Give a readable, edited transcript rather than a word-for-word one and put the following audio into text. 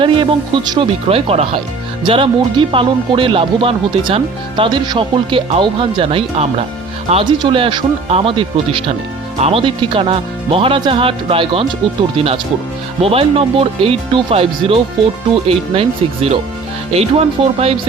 এবং খুচরো বিক্রয় করা হয়। যারা মুরগি পালন করে লাভবান হতে চান, তাদের সকলকে আহ্বান জানাই আমরা। আজই চলে আসুন আমাদের প্রতিষ্ঠানে। আমাদের ঠিকানা মহারাজাহাট, রায়গঞ্জ, উত্তর দিনাজপুর। Mobile নম্বর 8250428960, 8145।